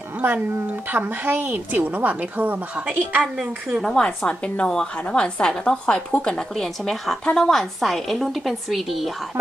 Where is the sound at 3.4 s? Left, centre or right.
Centre.